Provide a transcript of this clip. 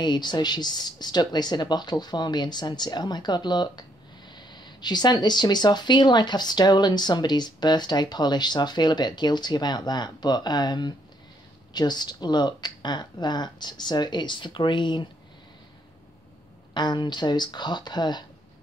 So she's stuck this in a bottle for me and sent it. Oh my God, look. She sent this to me, so I feel like I've stolen somebody's birthday polish, so I feel a bit guilty about that. But just look at that. So it's the green and those copper.